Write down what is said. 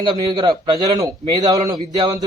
నియోజకవర్గ ప్రజలను, మేధావులను, విద్యావంతులను.